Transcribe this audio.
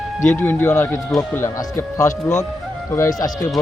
DA 21 আর কি blog করলাম। আজকে ফার্স্ট ব্লগ। তো গাইস, আজকের।